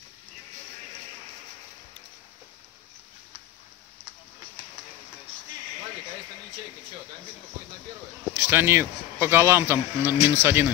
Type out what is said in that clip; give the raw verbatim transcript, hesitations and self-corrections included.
Владик, а если не чайка, что, Гамбит выходит на первое? Что они по голам там минус один.